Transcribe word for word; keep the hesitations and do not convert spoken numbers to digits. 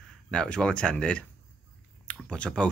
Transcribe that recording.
Now, it was well attended, but I posted.